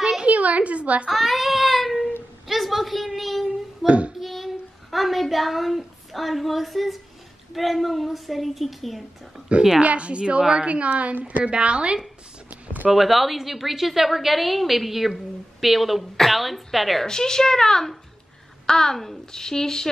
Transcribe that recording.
I think he learned his lesson. I am just working on my balance on horses, but I'm almost ready to canter. Yeah, she's still working on her balance. But with all these new breeches that we're getting, maybe you'll be able to balance better. She should